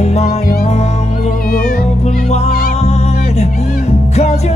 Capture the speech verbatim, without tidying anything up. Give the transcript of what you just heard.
My arms are open wide, 'cause you.